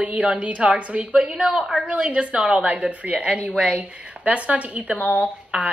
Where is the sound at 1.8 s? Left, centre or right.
Right.